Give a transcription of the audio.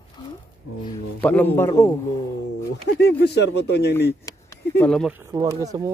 Allah. 4 lembar, oh. Allah. Ini besar fotonya ini. 4 lembar keluarga semua.